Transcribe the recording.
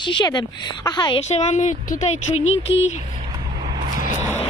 7. Aha, jeszcze mamy tutaj czujniki.